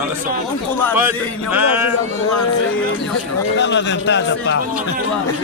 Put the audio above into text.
Um colarzinho, um colarzinho. Dá uma dentada, pá.